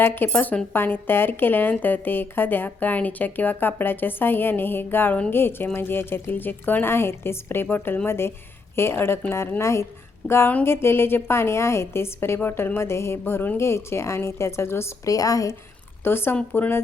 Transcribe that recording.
राखेपासून पाणी तयार केल्यानंतर ते एखाद्या गाळणीच्या किंवा कापडाच्या साहाय्याने हे गाळून घ्यायचे, म्हणजे याच्यातील जे कण आहेत ते स्प्रे बॉटलमध्ये हे अडकणार नाहीत. गाळून घेतलेले जे पाणी आहे ते स्प्रे बॉटलमध्ये हे भरून घ्यायचे आणि त्याचा जो स्प्रे आहे तो संपूर्ण.